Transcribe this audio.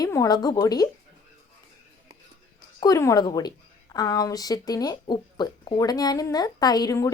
മുളക് പൊടി, കുരുമുളക് പൊടി, ആവശ്യത്തിന് ഉപ്പ്. കൂടെ ഞാനിന്ന് തൈരും കൂടി.